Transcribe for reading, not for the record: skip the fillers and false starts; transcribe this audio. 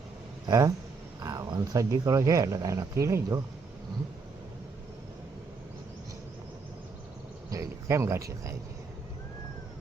હે, આ વંશજ દીકરો છે એટલે કાંઈ નક્કી નહીં. જો, કેમ ગાંઠિયા ખાય છે?